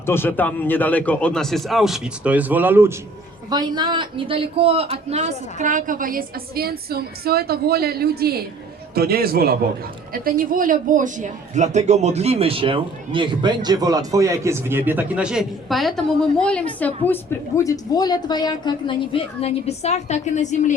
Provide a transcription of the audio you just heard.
To, że tam niedaleko od nas jest Auschwitz, to jest wola ludzi. Война недалеко от нас, от Кракова, есть Освенцим. Все это воля людей. To nie jest wola Boga. Это не воля Божья. Dlatego modlimy się, niech będzie wola Twoja, jak jest w niebie, tak i na ziemi. Поэтому мы молимся, пусть будет воля Твоя как на небесах, так и на земле.